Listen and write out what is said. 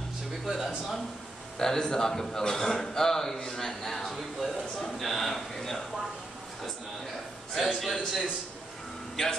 Should we play that song? That is the acapella part. Oh, you mean right now? Should we play that song? No, no. That's not. Yeah. Alright, let's play The Chase. Guys.